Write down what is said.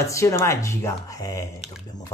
Azione magica. Dobbiamo fare.